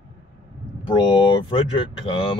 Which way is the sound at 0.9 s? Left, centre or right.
Centre.